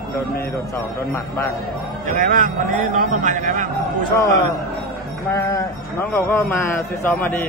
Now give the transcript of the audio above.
โดนมีโดนศอกโดนหมัดบ้าง ยังไงบ้างวันนี้น้องประมาณยังไงบ้างผู้ชก มาน้องเขาก็มาฟิตซ้อมมาดี